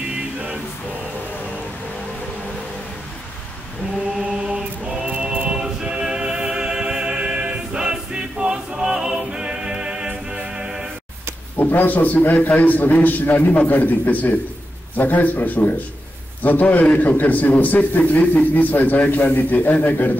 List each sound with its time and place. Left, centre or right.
4.2 s mantra: centre
5.3 s choir: right
5.6 s choir: centre
11.5 s a man's voice: left